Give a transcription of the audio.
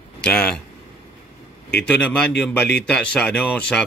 Ito naman yung balita sa